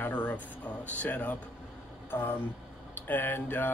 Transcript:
Matter of setup. And